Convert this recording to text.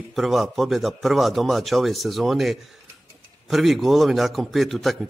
Prva pobjeda, prva domaća ove sezone, prvi golovi nakon 5 utakmica.